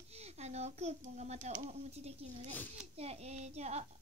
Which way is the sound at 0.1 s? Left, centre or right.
Right.